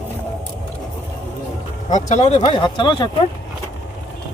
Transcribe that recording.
হাত চালাও রে ভাই, হাত চালাও চটপট।